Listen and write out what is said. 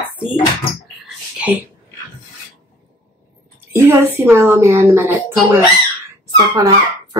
See? Okay. You guys see my little mirror in a minute, so I'm gonna step on out for